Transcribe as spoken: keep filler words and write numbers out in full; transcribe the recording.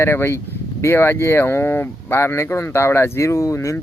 અત્યારે ભાઈ બે વાગે હું બહાર નીકળું ને તો આવડા જીરું નીંદ.